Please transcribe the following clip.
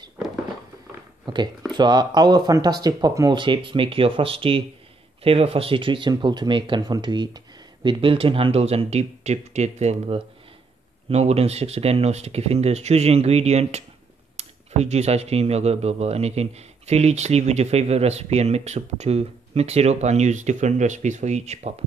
Okay, so our fantastic pop mold shapes make your favorite frosty treat simple to make and fun to eat. With built-in handles and deep dip, dip, blah, blah. No wooden sticks again, no sticky fingers. Choose your ingredient: fruit juice, ice cream, yogurt, blah blah, anything. Fill each sleeve with your favorite recipe and mix it up and use different recipes for each pop.